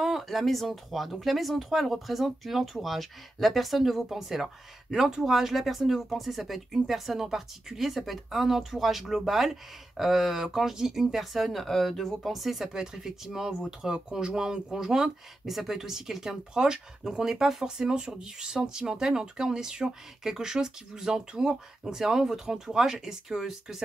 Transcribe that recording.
La maison 3. Donc la maison 3, elle représente l'entourage, la personne de vos pensées. Alors l'entourage, la personne de vos pensées, ça peut être une personne en particulier, ça peut être un entourage global. Quand je dis une personne de vos pensées, ça peut être effectivement votre conjoint ou conjointe, mais ça peut être aussi quelqu'un de proche. Donc on n'est pas forcément sur du sentimental, mais en tout cas on est sur quelque chose qui vous entoure. Donc c'est vraiment votre entourage et ce que ça